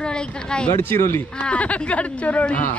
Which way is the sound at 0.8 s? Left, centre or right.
Left.